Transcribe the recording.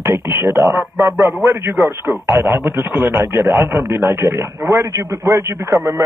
Take the shirt off. My brother, where did you go to school? I went to school in Nigeria. I'm from the Nigeria. And where did you become